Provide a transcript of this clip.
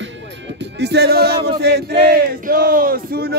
Y se lo damos en 3, 2, 1.